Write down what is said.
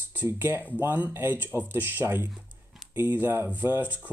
To get one edge of the shape either vertical